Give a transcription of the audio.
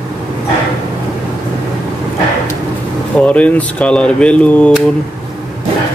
Orange colour balloon.